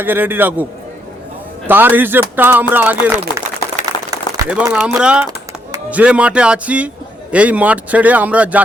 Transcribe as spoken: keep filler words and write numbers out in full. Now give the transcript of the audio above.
আগে রেডি রাখুক, তার হিসেবটা আমরা আগে নেব। এবং আমরা যে মাঠে আছি এই মাঠ ছেড়ে আমরা যা।